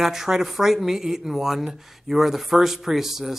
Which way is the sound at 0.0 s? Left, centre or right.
Centre.